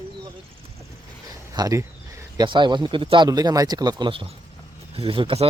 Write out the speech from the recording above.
अरे या साहेबांनी कधी चालवलं का नाही चिखलात कोणास कसं?